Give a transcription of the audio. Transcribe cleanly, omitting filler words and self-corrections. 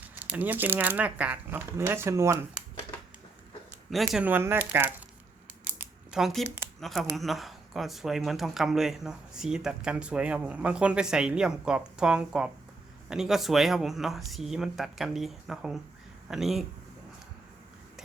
อันนี้เป็นงานหน้ากากเนาะเนื้อชนวน เนื้อชนวนหน้ากาก ทองทิพย์เนาะครับผมเนาะก็สวยเหมือนทองคำเลยเนาะสีตัดกันสวยครับผมบางคนไปใส่เลี่ยมกรอบทองกรอบ อันนี้ก็สวยครับผมเนาะสีมันตัดกันดีเนาะครับผมอันนี้